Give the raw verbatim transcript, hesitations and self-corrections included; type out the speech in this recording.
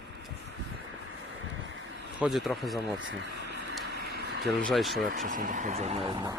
Wchodzi trochę za mocno. Takie lżejsze, lepsze są do chodzenia jednak.